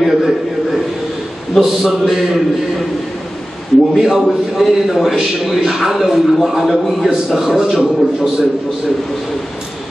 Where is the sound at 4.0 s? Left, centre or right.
Centre.